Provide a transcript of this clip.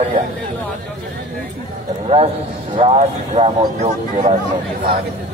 रस राज ग्रामोद्योग सेवा संस्थान।